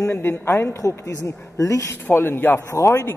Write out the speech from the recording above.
Den Eindruck, diesen lichtvollen, ja freudigen